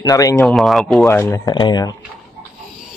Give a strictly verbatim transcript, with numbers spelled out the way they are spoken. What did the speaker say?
Na rin yung mga upuan. Ayan.